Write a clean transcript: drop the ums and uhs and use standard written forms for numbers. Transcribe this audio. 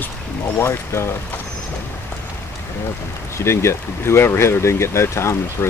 My wife died. She didn't get, whoever hit her didn't get no time in prison.